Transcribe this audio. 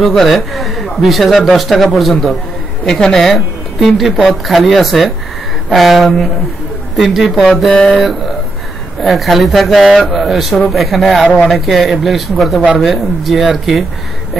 করে 20,010 টাকা পর্যন্ত। এখানে তিনটি পদ খালি আছে। তিনটি পদের খালি থাকার স্বরূপ এখানে আরো অনেকে অ্যাপ্লিকেশন করতে পারবে যে আর কি।